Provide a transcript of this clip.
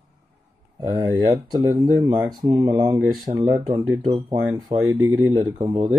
எர்த்துலேருந்து maximum எலாங்கேஷனில் 22.5 டிகிரியில் இருக்கும்போது.